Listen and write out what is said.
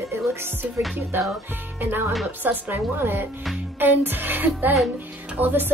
It looks super cute though, and now I'm obsessed and I want it. And then all of a sudden